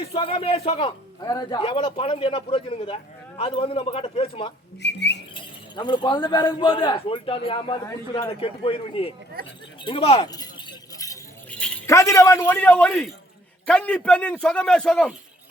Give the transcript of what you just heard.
சுகமே சுகம். மகாராஜா. எவ்வளவு பணம் என்ன புரோஜனங்குத? அது வந்து நம்ம கிட்ட பேசுமா? நம்மளுக்கு குழந்தை பிறகும் போது சொல்லிட்டான்னு ஏமாந்து புடிச்சுடாத, கெட்டு போயிருவ நீ. இங்க வா. கதிரவன் ஒளிய ஒளி, கன்னி பெண்ணின் சுகமே சுகம்.